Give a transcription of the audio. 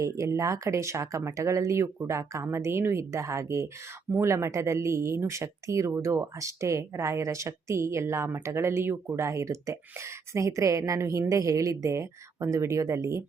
ಎಲ್ಲ ಕಡೆ ಶಾಖ ಮಠಗಳಲ್ಲಿಯೂ ಕೂಡ ಕಾಮಧೇನು ಇದ್ದ ಹಾಗೆ ಮೂಲ ಮಠದಲ್ಲಿ ಏನು ಶಕ್ತಿ ಇರುವುದೋ ಅಷ್ಟೇ ರಾಯರ ಶಕ್ತಿ ಎಲ್ಲ ಮಠಗಳಲ್ಲಿಯೂ ಕೂಡ ಇರುತ್ತೆ. ಸ್ನೇಹಿತರೆ, ನಾನು ಹಿಂದೆ ಹೇಳಿದ್ದೆ ಒಂದು ವಿಡಿಯೋದಲ್ಲಿ.